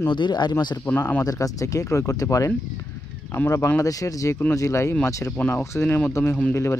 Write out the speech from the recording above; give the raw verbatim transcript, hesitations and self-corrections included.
নদীর আইড় মাছের পোনা আমাদের কাছ থেকে ক্রয় করতে পারেন। আমরা বাংলাদেশের যে কোনো জেলায় মাছের পোনা অক্সিজেনের মাধ্যমে হোম ডেলিভারি।